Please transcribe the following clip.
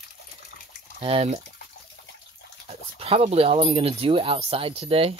That's probably all I'm going to do outside today.